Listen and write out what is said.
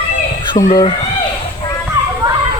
সুন্দর।